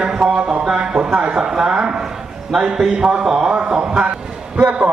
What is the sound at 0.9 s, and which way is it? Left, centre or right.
A man's voice, right.